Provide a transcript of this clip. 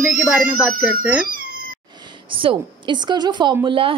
के बारे में बात करते हैं। इसका जो फॉर्मूला